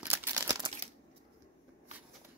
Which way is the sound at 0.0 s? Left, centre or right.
Centre.